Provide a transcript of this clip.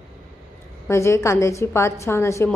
म्हणजे कांद्याची पात छान अशी.